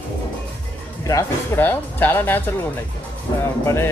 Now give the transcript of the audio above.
Graphics కూడా చాలా న్యాచురల్గా ఉన్నాయి, భలే.